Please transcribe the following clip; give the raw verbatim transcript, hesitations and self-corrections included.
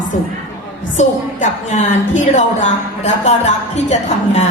สุข สุขกับงานที่เรารักแล้วก็รักที่จะทำงาน